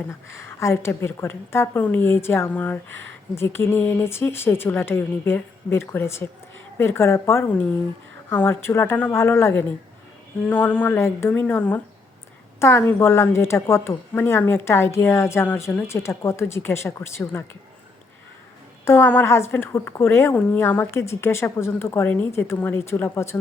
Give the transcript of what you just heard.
না, আরেকটা বের করেন। তারপর উনি এই যে আমার যে কিনে এনেছি সেই চুলাটাই উনি বের করেছে। বের করার পর উনি আমার চুলাটা না ভালো লাগেনি, নর্মাল, একদমই নর্মাল। তা আমি বললাম যে এটা কত, মানে আমি একটা আইডিয়া জানার জন্য যে এটা কত জিজ্ঞাসা করছি ওনাকে। তো আমার হাজব্যান্ড হুট করে উনি আমাকে জিজ্ঞাসা পর্যন্ত করেনি যে তোমার এই চুলা পছন্দ।